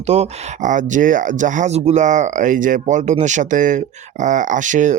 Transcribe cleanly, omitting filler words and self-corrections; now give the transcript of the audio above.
যে জাহাজগুলা এই যে পল্টনের সাথে আসে।